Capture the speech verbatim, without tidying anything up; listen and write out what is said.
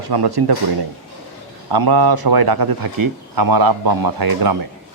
আসলে আমরা চিন্তা করি নাই। আমরা সবাই ঢাকাতে থাকি, আমার আব্বা আম্মা থাকে গ্রামে।